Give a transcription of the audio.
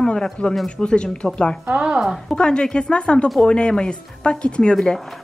Olarak kullanıyormuş Buse'cim toplar. Aa. Bu kancayı kesmezsem topu oynayamayız. Bak gitmiyor bile.